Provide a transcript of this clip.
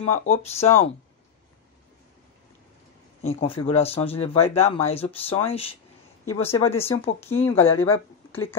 Opção. Em configurações ele vai dar mais opções e você vai descer um pouquinho, galera, e vai clicar.